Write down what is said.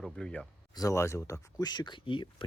Роблю я. Залазю отак в кущик і.